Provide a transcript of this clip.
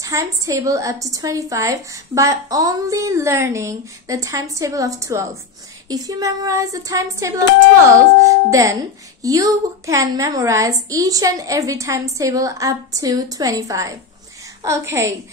Times table up to 25 by only learning the times table of 12. If you memorize the times table of 12, then you can memorize each and every times table up to 25. Okay,